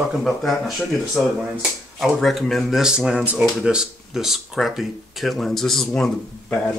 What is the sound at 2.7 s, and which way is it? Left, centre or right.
Speech, centre.